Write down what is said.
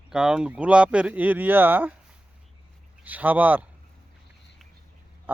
কারণ গোলাপের এরিয়া সাভার।